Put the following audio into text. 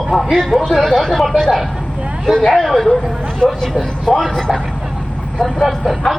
ಈ ದೊಡ್ಡ ಗಲಾಟೆ ಮಾಡ್ತಾ ಇದ್ದಾರೆ. ಇದು ನ್ಯಾಯವಿದು? ಶೋಷಿತ. ಸ್ವಾಮಿಸಿತ. ಸಂತ್ರಸ್ತ.